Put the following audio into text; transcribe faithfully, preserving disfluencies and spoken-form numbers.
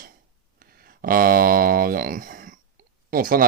А, ну, фонарь.